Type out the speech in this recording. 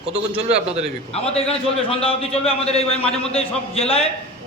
কতক্ষণ চলবে আপনাদের এই বিক্ষোভ? আমাদের এখানে চলবে সন্ধ্যা অবধি চলবে। আমাদের এই মাঝে মধ্যে সব জেলায়।